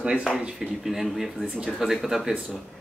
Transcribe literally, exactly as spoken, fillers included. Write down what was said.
Conheço ele de Felipe, né? Não ia fazer sentido fazer com outra pessoa.